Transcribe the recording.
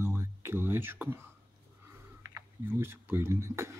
Нове кілечко. І ось пильник.